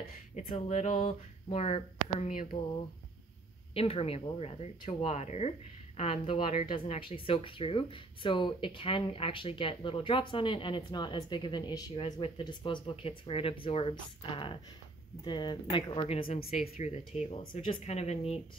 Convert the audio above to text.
It's a little more permeable, impermeable rather, to water. The water doesn't actually soak through, so it can actually get little drops on it, and it's not as big of an issue as with the disposable kits where it absorbs the microorganisms, say, through the table. So just kind of a neat